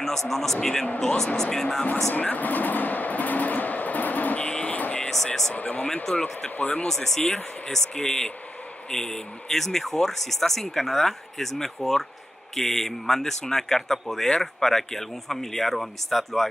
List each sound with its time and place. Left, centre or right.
0.3 s speech: centre
2.1 s train: left
4.5 s vehicle: left
4.7 s vehicle: left
5.1 s speech: centre
5.5 s speech: left
6.1 s speech: centre
6.6 s speech: left
6.9 s speech: centre